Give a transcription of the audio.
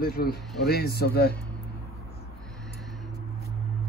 Little rinse of the.